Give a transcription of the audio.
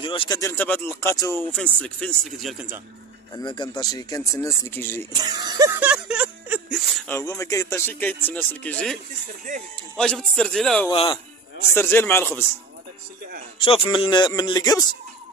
واش كدير انت بهاد اللقات وفين السلك؟ فين السلك ديالك انت؟ أنا ما كنطاشي، كنتسنى السلك يجي. هو ما كيطاشي، كيتسنى السلك يجي. وجبت السرديله، هو السرديل مع الخبز. شوف من القبس.